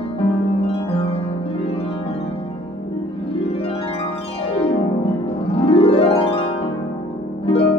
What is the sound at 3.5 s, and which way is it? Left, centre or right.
Music, centre.